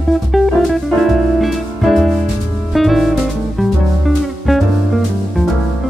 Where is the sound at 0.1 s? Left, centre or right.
Centre.